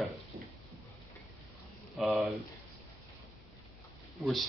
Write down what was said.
We're